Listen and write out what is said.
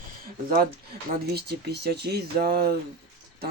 На 256 за.